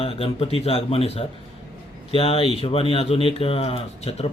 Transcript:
गणपतीचं आगमन आहे सर, त्या हिशोबाने अजून एक छत्र.